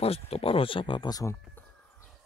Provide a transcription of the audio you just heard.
똑바로 잡아, 손.